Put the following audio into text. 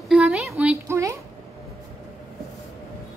হবে, ওয়েট করে।